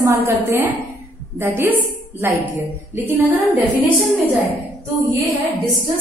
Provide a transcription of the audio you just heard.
इस्तेमाल करते हैं, that is light year. लेकिन अगर हम डेफिनेशन में जाए तो ये है डिस्टेंस।